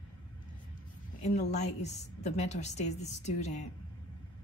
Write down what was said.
In the light, the mentor stays the student.